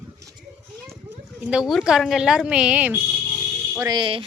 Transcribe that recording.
இந்த ஊர்க்காரங்க எல்லாருமே ஒரு.